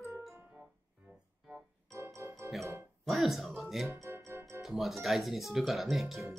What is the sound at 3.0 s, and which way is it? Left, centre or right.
Speech, centre.